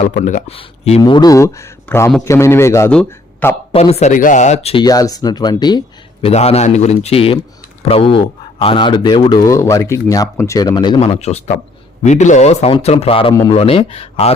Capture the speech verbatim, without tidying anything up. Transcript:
పండుగ. ఈ మూడు ప్రాముఖ్యమైనవే కాదు, తప్పనిసరిగా చేయాల్సినటువంటి విధానాన్ని గురించి ప్రభువు ఆనాడు దేవుడు వారికి జ్ఞాపకం చేయడం అనేది మనం చూస్తాం. వీటిలో సంవత్సరం ప్రారంభంలోనే ఆ.